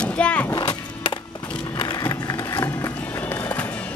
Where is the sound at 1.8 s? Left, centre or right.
Left.